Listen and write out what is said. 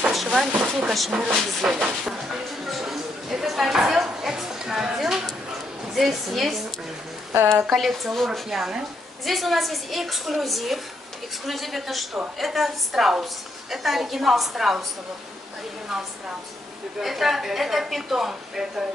Подшиваем их кашемировые изделия. Этот отдел, экспортный отдел. Здесь есть коллекция Лоро Пьяны. Здесь у нас есть эксклюзив. Эксклюзив — это что? Это страус. Это оригинал страуса. Вот, оригинал страуса. Это питон. Это.